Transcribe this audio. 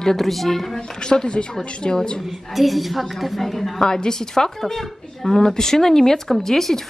Для друзей. Что ты здесь хочешь делать? 10 фактов. А, 10 фактов? Ну, напиши на немецком 10.